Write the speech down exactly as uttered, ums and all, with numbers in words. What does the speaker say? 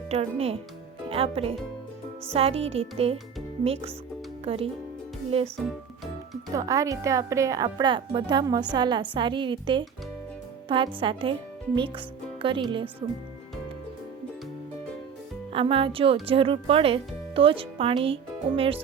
બેટરને આપણે સારી રીતે મિક્સ કરી લેશું. તો આ રીતે આપણે આપણા બધા મસાલા સારી રીતે ભાત સાથે મિક્સ કરી લેશું. આમાં જો જરૂર પડે તો જ પાણી ઉમેરશું.